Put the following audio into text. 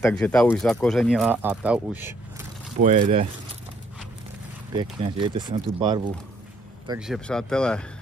Takže ta už zakořenila a ta už pojede pěkně. Dívejte se na tu barvu. Takže přátelé,